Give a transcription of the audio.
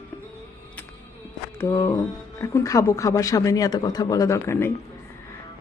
তো এখন খাবো, খাবার সামনে নিয়ে এত কথা বলা দরকার নেই।